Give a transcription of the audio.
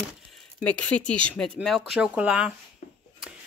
McVitie's met melkchocola.